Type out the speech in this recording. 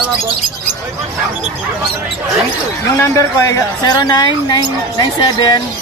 Yung number ko ay 09997.